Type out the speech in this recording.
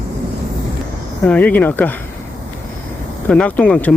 여기는 아까 그 낙동강.